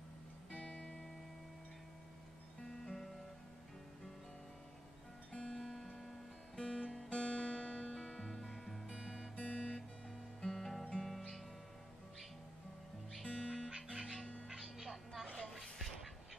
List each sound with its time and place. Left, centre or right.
0.5 s music: left
2.6 s music: centre
5.3 s guitar: centre
8.8 s music: centre
9.3 s guitar: left
10.4 s guitar: centre
11.0 s music: centre
13.2 s music: centre
13.7 s music: centre